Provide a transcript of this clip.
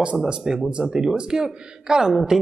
Das perguntas anteriores, que, cara, não tem.